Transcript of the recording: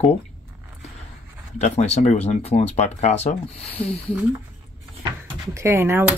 Cool. Definitely somebody was influenced by Picasso. Mm-hmm. Okay, now we'll